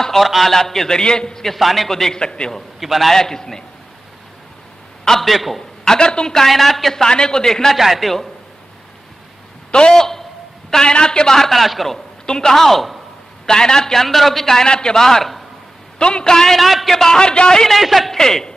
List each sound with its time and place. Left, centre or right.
0.0 s a man's voice: centre
2.1 s a man's voice: centre
2.8 s a man's voice: centre
5.0 s a man's voice: centre
5.9 s a man's voice: centre
7.7 s a man's voice: centre
9.7 s a man's voice: centre
16.0 s a man's voice: centre
16.5 s a man's voice: centre
17.7 s a man's voice: centre
18.2 s a man's voice: centre